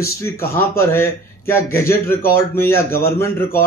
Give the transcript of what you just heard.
Registry कहाँ पर है, क्या गैजेट रिकॉर्ड में या गवर्नमेंट रिकॉर्ड।